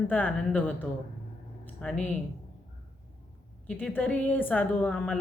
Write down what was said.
आनंद होतो आणि कितीतरी साधू आम्हाला.